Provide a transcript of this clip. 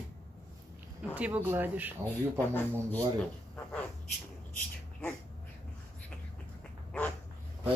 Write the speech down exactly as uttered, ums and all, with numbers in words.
И ты его гладишь. А убью, по-моему, он говорил.